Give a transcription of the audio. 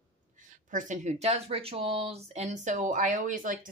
person who does rituals. And so I always like to